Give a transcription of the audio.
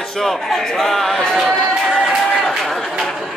Bacio, bacio.